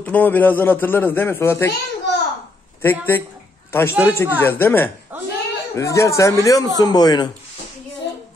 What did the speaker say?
Ama birazdan hatırlarız değil mi? Sonra tek tek tek taşları çekeceğiz değil mi? Rüzgar, sen biliyor musun bu oyunu?